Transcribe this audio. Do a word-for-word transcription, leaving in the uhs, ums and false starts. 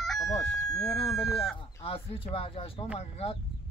خب باش می‌رم، ولی اصلی که برگشتم حقیقت.